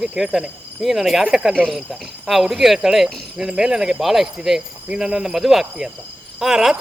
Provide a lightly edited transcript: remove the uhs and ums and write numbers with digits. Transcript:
ಕೇಳ್ತಾನೆ, ನೀ ನನಗೆ ಯಾಕೆ ಕಲ್ಲು ಹೊಡೆದು ಅಂತ. ಆ ಹುಡುಗಿ ಹೇಳ್ತಾಳೆ, ನಿನ್ನ ಮೇಲೆ ನನಗೆ ಭಾಳ ಇಷ್ಟಿದೆ, ನೀನು ನನ್ನನ್ನು ಮದುವೆ ಆಗ್ತೀಯ ಅಂತ. ಆ ರಾತ್ರಿ.